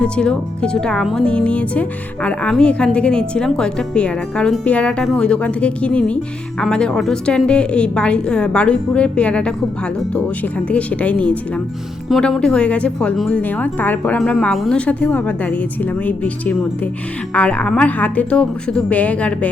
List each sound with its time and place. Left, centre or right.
0.0 s speech: centre
10.7 s speech: centre